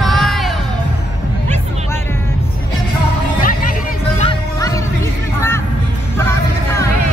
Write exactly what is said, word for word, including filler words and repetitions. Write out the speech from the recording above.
Y'all, y'all hear this? Y'all, y'all hear this beat to the drop? Hold on to the